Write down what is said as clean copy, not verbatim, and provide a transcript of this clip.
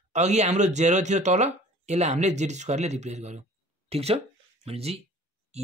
अघि हाम्रो जेरो थियो तल, यसलाई हामीले जेड स्क्वायरले रिप्लेस गऱ्यौँ, ठिक छ। भनेपछि।